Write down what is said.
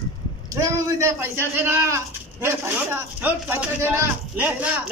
दे mummy, दे पैसा देना। दे पैसा, पैसा देना। ले। देना।